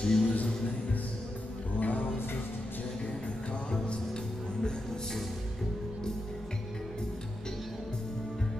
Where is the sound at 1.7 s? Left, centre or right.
Left.